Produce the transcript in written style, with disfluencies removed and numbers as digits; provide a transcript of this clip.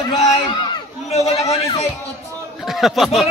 Drive. Nugol ako ni Say. Oops.